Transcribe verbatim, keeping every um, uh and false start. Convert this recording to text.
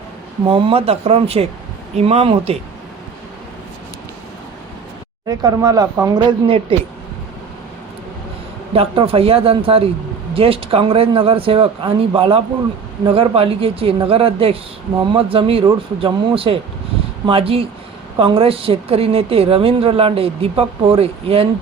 मोहम्मद अक्रम शेख इमाम होते. कार्यक्रमाला काँग्रेस नेते डॉक्टर फैयाज अन्सारी, ज्येष्ठ काँग्रेस नगरसेवक आणि बाळापूर नगरपालिकेचे नगराध्यक्ष मोहम्मद जमीर उर्फ जम्मू सेठ, माजी काँग्रेस शेतकरी नेते रवींद्र लांडे, दीपक पोहरे.